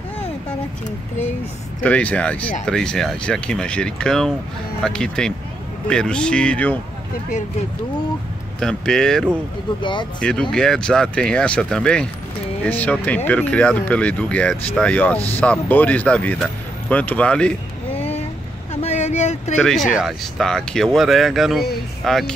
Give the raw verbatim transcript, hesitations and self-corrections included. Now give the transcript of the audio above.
É baratinho, três, três reais, três reais. E aqui manjericão, é, aqui tem perucílio. Tempero de Edu. Tempero Edu Guedes. né? Edu Guedes, ah, tem essa também? Tem, Esse é o tempero é criado pelo Edu Guedes, tá aí, ó, Sabores da Vida. Quanto vale? É, a maioria é três, três reais. Tá, aqui é o orégano, três, aqui.